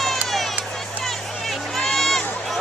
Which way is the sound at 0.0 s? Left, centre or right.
Centre.